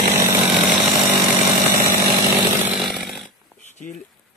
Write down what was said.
Штіль.